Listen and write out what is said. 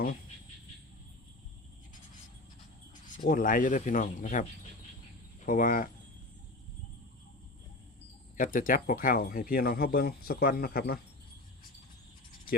โอ้หลายอยู่เด้อพี่น้องนะครับ เพราะว่า แอดจะจับคร่าวๆให้พี่น้องเขาเบิ่งสะก่อนนะครับเนาะ